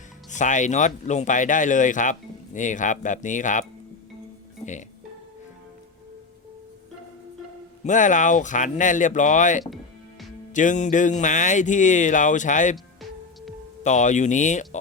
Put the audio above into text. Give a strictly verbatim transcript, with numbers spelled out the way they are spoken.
ใส่น็อตลงไปได้เลยครับ นี่ครับแบบนี้ครับ นี่ เมื่อเราขันแน่นเรียบร้อย จึงดึงไม้ที่เราใช้ ต่ออยู่นี้